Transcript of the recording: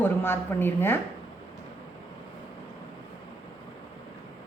ஒரு மார்க் பண்ணிடுங்க.